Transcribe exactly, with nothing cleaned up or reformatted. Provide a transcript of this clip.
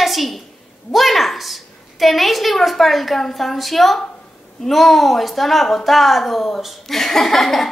Así. Buenas. ¿Tenéis libros para el cansancio? No, están agotados.